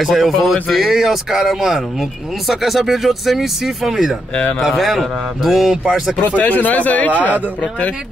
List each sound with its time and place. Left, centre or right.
0.0 s speech: centre
6.3 s speech: left